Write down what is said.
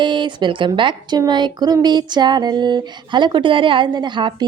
Welcome back to my Kurumbi channel. Hello കൂട്ടുകാരെ, ആദ്യം തന്നെ ഹാപ്പി